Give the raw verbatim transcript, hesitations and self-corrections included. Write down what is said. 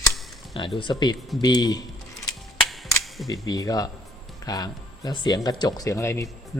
อ่าดู speed B speed B ก็ค้าง แล้วเสียงกระจกเสียงอะไรนี่